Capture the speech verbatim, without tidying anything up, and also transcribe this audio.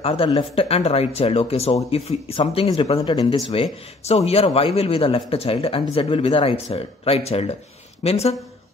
Are the left and right child. Okay, so if something is represented in this way, so here Y will be the left child and Z will be the right side, right child. Means.